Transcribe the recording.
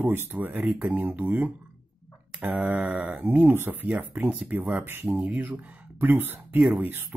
Устройство рекомендую. Минусов я, в принципе, вообще не вижу. Плюс первый.